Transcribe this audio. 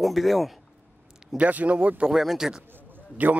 Un video. Ya si no voy, pues obviamente yo.